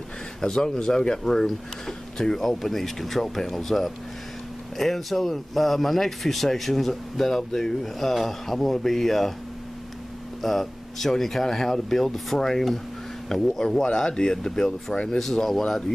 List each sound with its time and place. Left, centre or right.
0.4 s speech: centre
10.4 s speech: centre